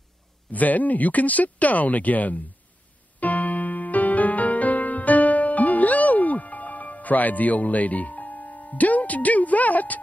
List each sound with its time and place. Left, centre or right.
0.5 s speech: left
3.2 s music: left